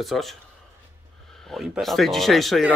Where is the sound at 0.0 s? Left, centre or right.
Centre.